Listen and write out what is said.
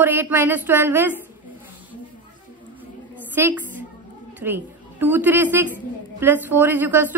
8 minus 12 is 6 3 2 3 6 plus 4 is equals to.